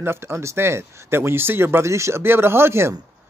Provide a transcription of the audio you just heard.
Enough to understand that when you see your brother, you should be able to hug him.